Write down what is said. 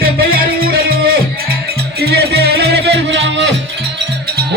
76 ఊరలు ఇదే పెరుగున్నాము.